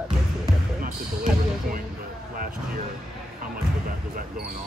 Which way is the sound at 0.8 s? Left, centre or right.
Right.